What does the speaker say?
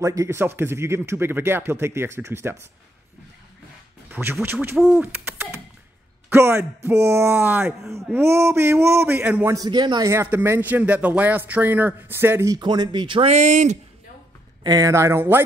Let get yourself, because if you give him too big of a gap, he'll take the extra 2 steps. Good boy. Wooby, wooby. And once again, I have to mention that the last trainer said he couldn't be trained. Nope. And I don't like